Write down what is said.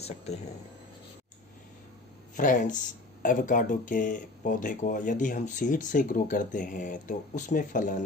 सकते हैं। Friends, avocado के पौधे को यदि हम सीड से ग्रो करते हैं तो उसमें फल आने।